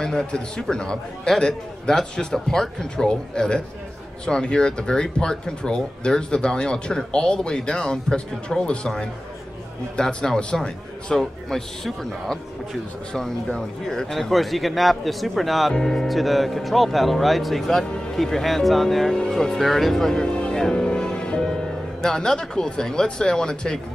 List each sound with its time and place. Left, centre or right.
0.0 s speech: centre
11.1 s speech: centre
19.7 s music: centre
22.0 s speech: centre